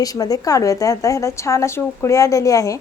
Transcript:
डिशमध्ये काढूयात. आता ह्याला छान अशी उकळी आलेली आहे.